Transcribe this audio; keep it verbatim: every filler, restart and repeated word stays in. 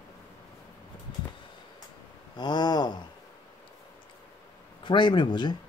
아, craven이 뭐지?